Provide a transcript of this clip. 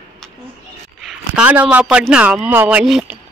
காணாமா பண்ண அம்மா வந்துட்டா.